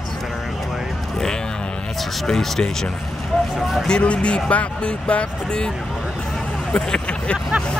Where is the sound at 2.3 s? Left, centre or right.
Centre.